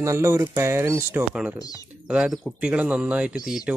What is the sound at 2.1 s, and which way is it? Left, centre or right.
Speech, centre.